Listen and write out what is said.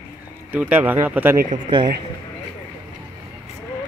टूटा भागा पता नहीं कब का है।